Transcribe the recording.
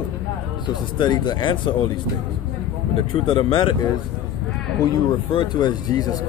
So it's a study to answer all these things. But the truth of the matter is, who you refer to as Jesus.